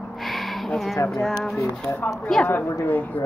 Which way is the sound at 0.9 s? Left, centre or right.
Left.